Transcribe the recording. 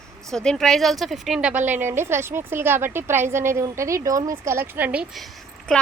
So దీని price also 1599 అండి. Fresh మిక్స్లు కాబట్టి ప్రైస్ అనేది ఉంటుంది. Don't miss collection అండి.